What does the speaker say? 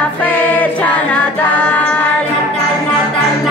Fecha natal.